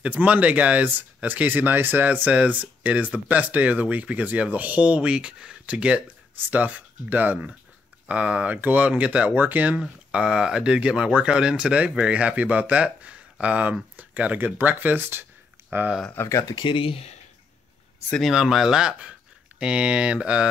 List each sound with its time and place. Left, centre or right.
0.0 s speech: right
9.3 s speech: right
10.1 s speech: centre; by 15.9 s right
16.3 s speech: left
18.2 s speech: centre